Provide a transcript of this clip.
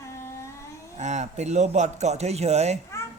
เป็น robot เกาะเฉยๆ